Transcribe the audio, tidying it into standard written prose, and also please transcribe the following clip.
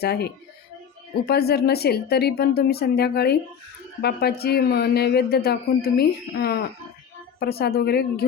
आहे. उपास जर नसेल तरी पण तुम्ही संध्याकाळी बाप्पाची नैवेद्य दाखवून तुम्ही प्रसाद वगैरे घेऊ.